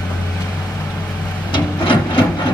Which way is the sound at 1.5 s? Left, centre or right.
Left.